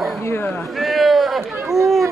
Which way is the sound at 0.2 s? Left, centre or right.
Left.